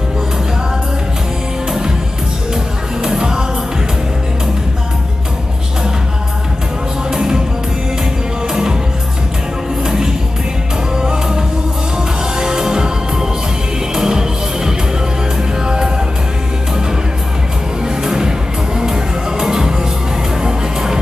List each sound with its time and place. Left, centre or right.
3.0 s music: centre
7.1 s music: centre
9.8 s music: centre
17.8 s music: centre